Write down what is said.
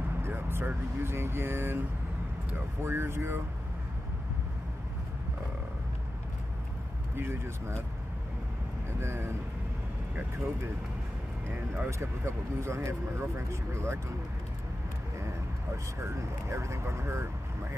Yeah, started using again about 4 years ago. Usually just meth. And then got COVID, and I always kept a couple of blues on hand for my girlfriend because she really liked them. And I was just hurting, like everything fucking hurt. My hair.